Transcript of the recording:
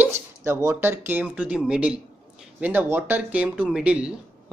Means the water came to the middle. When the water came to middle,